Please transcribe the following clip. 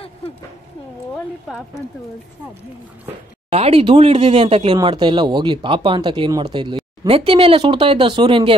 ಓಲಿ ಪಾಪ ಅಂತ. ಗಾಡಿ ಧೂಳು ಹಿಡ್ದಿದೆ ಅಂತ ಕ್ಲೀನ್ ಮಾಡ್ತಾ ಇಲ್ಲ, ಹೋಗ್ಲಿ ಪಾಪ ಅಂತ ಕ್ಲೀನ್ ಮಾಡ್ತಾ ಇದ್ಲು. ನೆತ್ತಿ ಮೇಲೆ ಸುಡ್ತಾ ಇದ್ದ ಸೂರ್ಯನ್ಗೆ.